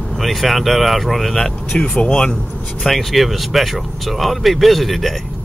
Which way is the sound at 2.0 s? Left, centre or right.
Centre.